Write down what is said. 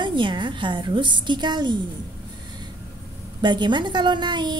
Harus dikali. Bagaimana kalau naik?